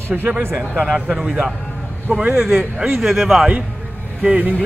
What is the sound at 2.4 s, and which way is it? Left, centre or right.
A man's voice, centre.